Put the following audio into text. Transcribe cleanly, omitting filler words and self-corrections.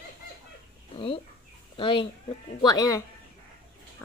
Đấy. Đây, nó quậy này.